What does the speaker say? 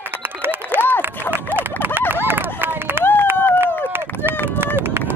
Good job. Good job, buddy.